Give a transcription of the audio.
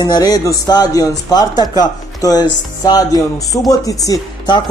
Na redu stadion Spartaka, to je stadion u Subotici, tako.